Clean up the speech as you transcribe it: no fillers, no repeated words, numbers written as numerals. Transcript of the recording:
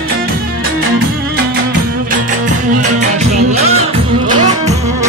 Maşallah.